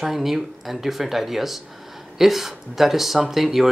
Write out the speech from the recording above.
Trying new and different ideas. If that is something you are